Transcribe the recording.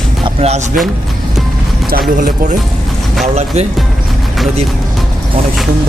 আপনারা আসবেন, চালু হলে পরে ভালো লাগবে। নদীর অনেক সুন্দর।